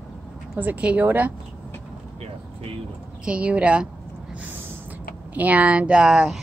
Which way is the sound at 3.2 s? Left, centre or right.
Centre.